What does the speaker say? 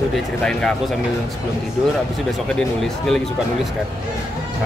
Dia ceritain ke aku sambil sebelum tidur, habis itu besoknya dia nulis, dia lagi suka nulis kan.